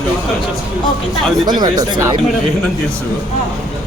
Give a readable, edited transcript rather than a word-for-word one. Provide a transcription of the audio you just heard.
Okay. ఇబ్బంది పెట్టచ్చు. ఏందని తెలుసు.